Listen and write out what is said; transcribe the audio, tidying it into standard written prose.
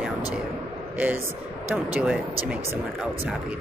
Down to, is don't do it to make someone else happy.